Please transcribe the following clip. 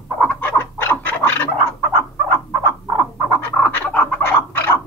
(no speech)